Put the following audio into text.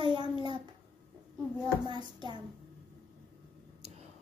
Yam lap. Maskan.